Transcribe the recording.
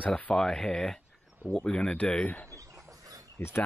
Had a fire here, but what we're going to do is down.